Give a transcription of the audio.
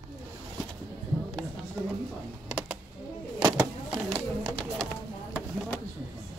Yeah, this is the one you bought me. You bought this one for me.